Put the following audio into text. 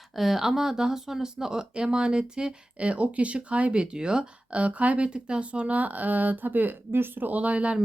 Ama daha sonrasında o emaneti o kişi kaybediyor. Kaybettikten sonra tabii bir sürü olaylar.